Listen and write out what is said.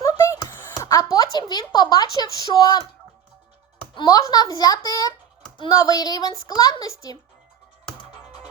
А потім він побачив, що можна взяти новий рівень складності.